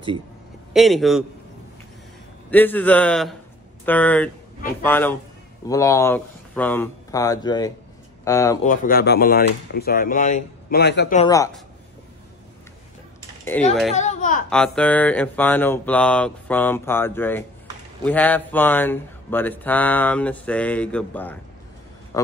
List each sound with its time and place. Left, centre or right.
0.7 s speech: centre
2.5 s speech: centre
8.6 s speech: left
11.1 s speech: centre
13.5 s speech: centre
13.9 s a child's voice: left
14.5 s speech: centre
22.1 s a sound: centre